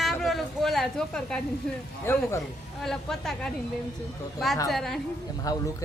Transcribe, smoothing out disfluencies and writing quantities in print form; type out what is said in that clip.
આપણે ઓલું ઓલા જોકર કાઢીને એવું કરવું. ઓલા પત્તા કાઢીને દેમ છું. તો બાદશાહ રાણી. એમ હાવ લુક.